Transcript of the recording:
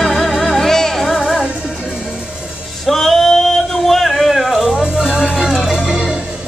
So the world.